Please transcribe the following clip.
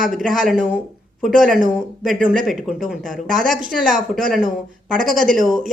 విగ్రహాలను, ఫోటోలను బెడ్రూమ్లో పెట్టుకుంటూ ఉంటారు. రాధాకృష్ణుల ఫోటోలను పడక గదిలో.